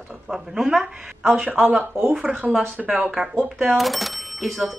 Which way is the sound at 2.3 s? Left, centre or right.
Right.